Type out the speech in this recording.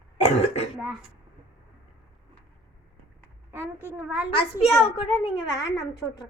எனக்கு இங்க வலி. அஸ்பியாவை கூட நீங்கள் வேன் அனுப்பிச்சு விட்ருக்கலாம்.